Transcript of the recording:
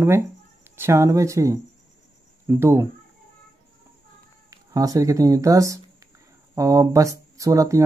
96 6 2 हासिल कितनी 10 और बस 16 3।